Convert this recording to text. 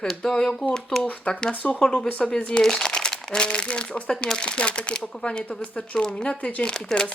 Do jogurtów, tak na sucho lubię sobie zjeść, więc ostatnio jak kupiłam takie opakowanie, to wystarczyło mi na tydzień i teraz